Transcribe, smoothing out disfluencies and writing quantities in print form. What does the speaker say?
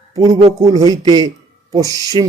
পূর্বকূল হইতে পশ্চিম।